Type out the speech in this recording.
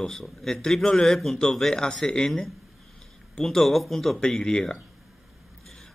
www.bacn.gov.py.